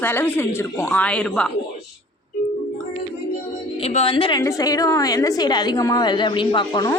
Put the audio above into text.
செலவு செஞ்சுருக்கோம் 1000 ரூபாய். இப்போ வந்து ரெண்டு சைடும் எந்த சைடு அதிகமாக வருது அப்படின்னு பார்க்கணும்.